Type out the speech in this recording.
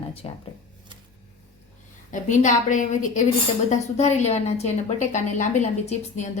છે આપણે. ભીંડા આપણે એવી રીતે બધા સુધારી લેવાના છે અને બટેકાને લાંબી લાંબી ચિપ્સની અંદર.